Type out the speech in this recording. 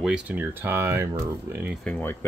Wasting your time or anything like that.